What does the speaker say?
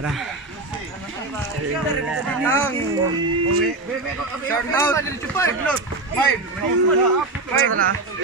Shout out. Five. Five.